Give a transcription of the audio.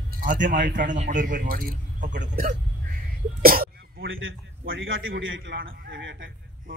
ആദ്യമായിട്ടാണ് നമ്മുടെ ഒരു പരിപാടിയിൽ പങ്കെടുക്കുന്നത്. ഫുട്ബോളിന്റെ വഴികാട്ടി കൂടിയായിട്ടുള്ളതാണ് രവിയേട്ടൻ.